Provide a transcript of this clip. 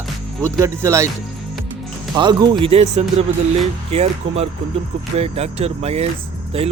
ಉದ್ಘಾಟಿಸಲಾಯಿತು. ಹಾಗೂ ಇದೇ ಸಂದರ್ಭದಲ್ಲಿ K R Kumar Kundanakuppe, doctor Mahesh.